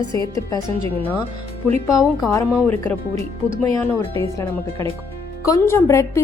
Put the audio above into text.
சேர்த்து பிசைஞ்சிங்கன்னா புளிப்பாகவும் காரமாகவும் இருக்கிற பூரி புதுமையான ஒரு டேஸ்ட்டில் நமக்கு கிடைக்கும். கொஞ்சம் பிரெட்.